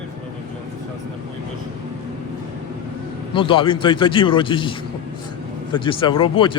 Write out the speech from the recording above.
Зараз не поймеш. Ну так, да, він то й тоді вроді їхав. Тоді все в роботі.